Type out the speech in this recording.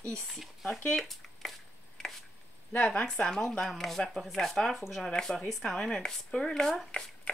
Ici. OK. Là, avant que ça monte dans mon vaporisateur, il faut que j'en vaporise quand même un petit peu, là.